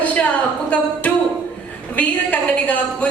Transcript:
Appu cup 2 Veer Kannadiga.